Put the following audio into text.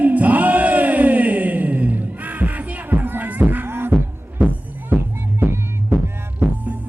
ชัย อาเฮียบ้านข่อยสาม